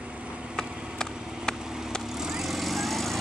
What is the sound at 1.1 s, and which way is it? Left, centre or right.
Vehicle, centre.